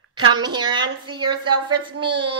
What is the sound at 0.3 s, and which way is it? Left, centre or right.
Speech, centre.